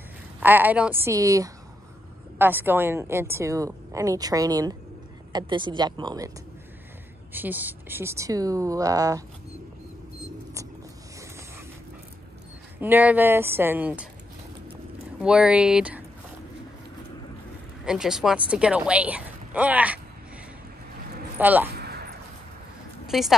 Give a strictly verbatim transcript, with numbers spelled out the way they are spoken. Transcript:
I, I don't see us going into any training at this exact moment. She's, she's too, uh, nervous and worried and just wants to get away. Ugh. Bella, please stop.